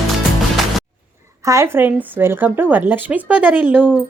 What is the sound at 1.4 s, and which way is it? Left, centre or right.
Speech, centre.